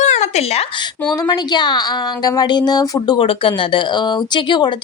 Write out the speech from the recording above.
കാണത്തില്ല. 3 മണിക്ക് അംഗൻവാടിയിൽ നിന്ന് ഫുഡ് കൊടുക്കുന്നത്. ഉച്ചയ്ക്ക്.